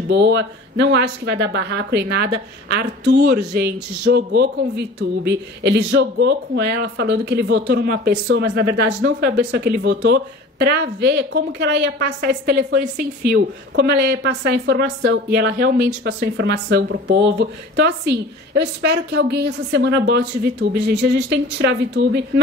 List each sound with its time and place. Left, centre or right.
0.1 s speech: right
13.7 s speech: right